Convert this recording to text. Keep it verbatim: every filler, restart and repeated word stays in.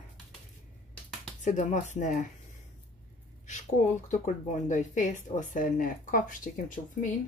Sidomos në shkollë, këtu kur të bojnë ndoj fest, ose në kopsht që kim çu fëmin.